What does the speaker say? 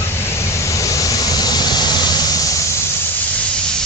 (no speech)